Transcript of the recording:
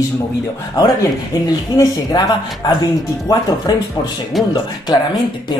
Mismo vídeo. Ahora bien, en el cine se graba a 24 frames por segundo, claramente, pero